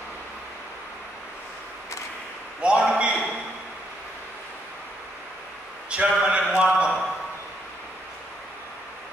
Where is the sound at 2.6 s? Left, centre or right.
Centre.